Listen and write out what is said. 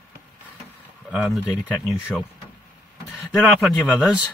And the Daily Tech News Show. There are plenty of others.